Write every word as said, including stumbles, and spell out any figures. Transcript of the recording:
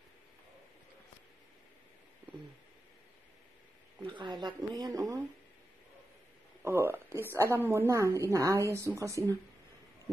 Mm. Nakalat mo yan, oh. Oh, at least alam mo na. Inaayos mo kasi na.